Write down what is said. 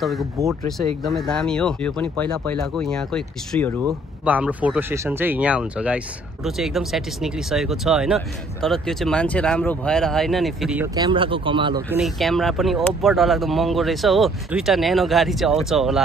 तपाईँको बोट रहेछ, एकदमै दामी हो। यो पनि पहिला पहिलाको यहाँको हिस्ट्रीहरू हो। अब हाम्रो फोटो सेसन चाहिँ यहाँ हुन्छ गाइस। फोटो चाहिँ एकदम स्याटिस निक्लिसकेको छ होइन, तर त्यो चाहिँ मान्छे राम्रो भएर होइन नि, फेरि यो क्यामेराको कमाल हो, किनकि क्यामेरा पनि ओभर डरलाग्दो महँगो रहेछ हो। दुईटा न्यानो गाडी चाहिँ आउँछ होला।